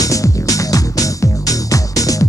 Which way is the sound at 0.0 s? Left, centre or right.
Left.